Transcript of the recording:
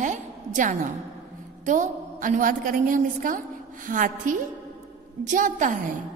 है जाना। तो अनुवाद करेंगे हम इसका, हाथी जाता है।